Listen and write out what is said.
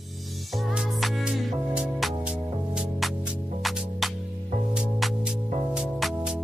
(no speech)